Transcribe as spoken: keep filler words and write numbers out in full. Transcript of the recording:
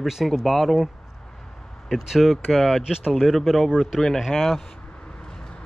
Every single bottle. It took uh, just a little bit over three and a half.